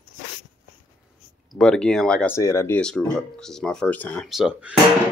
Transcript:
But again, like I said, I did screw up because it's my first time. So.